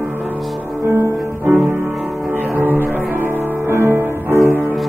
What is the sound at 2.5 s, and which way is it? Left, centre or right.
Music, right.